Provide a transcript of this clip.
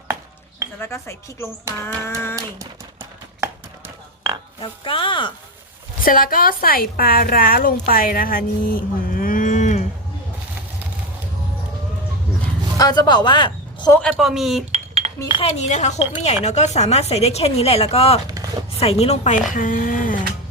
เสร็จแล้วก็ใส่พริกลงไป แล้วก็ เสร็จแล้วก็ใส่ปลาร้าลงไปนะคะนี่ จะบอกว่าโคกแอปเปิลมีแค่นี้นะคะโคกไม่ใหญ่เนาะก็สามารถใส่ได้แค่นี้แหละ แล้วก็ใส่นี้ลงไปค่ะ